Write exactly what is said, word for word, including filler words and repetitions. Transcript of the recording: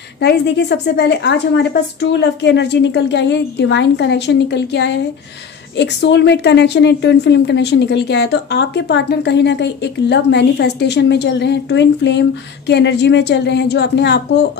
Guys देखिए, सबसे पहले आज हमारे पास ट्रू लव की एनर्जी निकल के आई है, डिवाइन कनेक्शन निकल के आया है, एक सोलमेट कनेक्शन है, twin flame connection निकल के आया है। तो आपके पार्टनर कहीं ना कहीं एक लव मैनिफेस्टेशन में चल रहे हैं, ट्विन फ्लेम की एनर्जी में चल रहे हैं, जो अपने आप को।